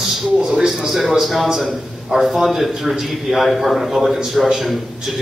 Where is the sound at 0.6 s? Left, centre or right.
Centre.